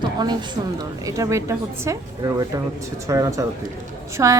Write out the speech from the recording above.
তো অনেক সুন্দর। এটার ওয়েটটা হচ্ছে? এটার ওয়েটটা হচ্ছে 6 আনা 4 রত্তি। 6।